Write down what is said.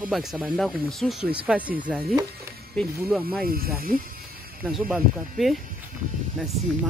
Obakisa bandako mosusu, espace ezali mpe libulu ya mai ezali. Nazobaluka mpe na nsima.